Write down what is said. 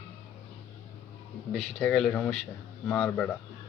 বেশি ঠেকাইলে সমস্যা, মার বেড়া।